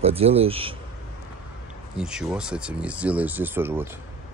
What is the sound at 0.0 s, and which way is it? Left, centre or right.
Speech, centre.